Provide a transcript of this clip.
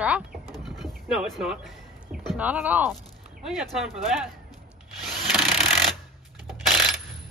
Dry? No, it's not. Not at all. I ain't got time for that.